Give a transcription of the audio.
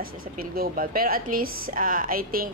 Sa Fil-Global. Pero at least, I think